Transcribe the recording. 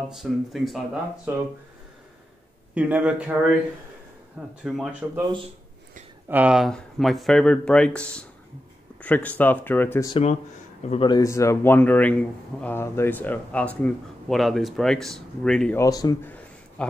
And things like that. So you never carry too much of those. My favorite brakes, Trickstuff Direttissima. Everybody's wondering, asking what are these brakes? Really awesome. I